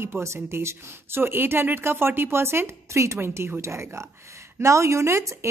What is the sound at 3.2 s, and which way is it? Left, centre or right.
Speech, right.